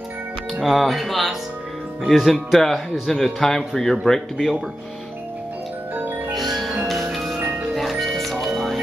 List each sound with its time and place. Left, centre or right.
0.6 s a man's voice: centre
5.9 s music: right
6.3 s music: centre